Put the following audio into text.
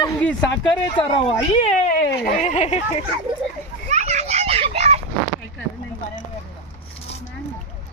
मुंगी साखरेचा रवा ये.